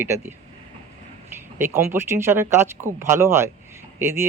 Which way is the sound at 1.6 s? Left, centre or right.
Centre.